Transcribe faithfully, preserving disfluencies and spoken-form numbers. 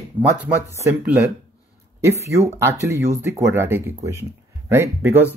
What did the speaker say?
Much, much simpler if you actually use the quadratic equation, right? Because